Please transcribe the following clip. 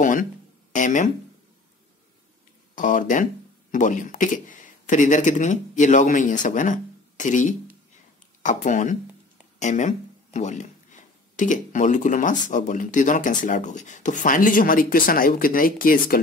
Upon mm और then volume, ठीक है। फिर इधर कितनी है, ये लॉग में ही है सब, है ना, 3 upon mm volume, ठीक है, मॉलिक्यूलर मास और वॉल्यूम, तो ये दोनों कैंसिल आउट हो गए। तो फाइनली जो हमारी इक्वेशन आई वो कितनी आई, K equal।